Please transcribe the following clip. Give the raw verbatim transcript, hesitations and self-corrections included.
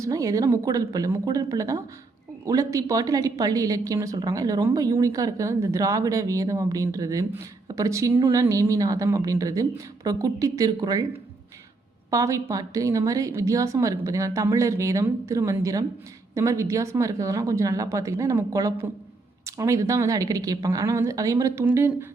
சொன்னால் எதுனா முக்கூடல் பள்ளு. முக்கூடல் பல்லு தான் உலத்தி பாட்டு இல்லாட்டி பள்ளி இலக்கியம்னு சொல்கிறாங்க. இல்லை ரொம்ப யூனிக்காக இருக்கிறது இந்த திராவிட வேதம் அப்படின்றது, அப்புறம் சின்னுல நேமிநாதம் அப்படின்றது, அப்புறம் குட்டி திருக்குறள், பாவைப்பாட்டு, இந்த மாதிரி வித்தியாசமாக இருக்குது பார்த்தீங்கன்னா. தமிழர் வேதம், திருமந்திரம், இந்த மாதிரி வித்தியாசமாக இருக்கிறதெல்லாம் கொஞ்சம் நல்லா பார்த்திங்கன்னா நம்ம குழப்பம். ஆனால் இதுதான் வந்து அடிக்கடி கேட்பாங்க. ஆனால் வந்து அதே மாதிரி துண்டு.